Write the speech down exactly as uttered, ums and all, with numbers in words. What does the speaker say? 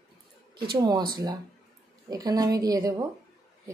কিছু মশলা। এখানে আমি দিয়ে দেবো।